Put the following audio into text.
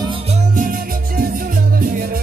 Toda la noche a su lado quiero.